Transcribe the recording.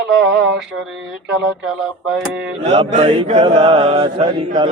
لا شريك لك لبيك. لبيك لا شريك.